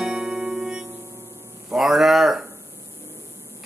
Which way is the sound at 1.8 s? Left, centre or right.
Centre.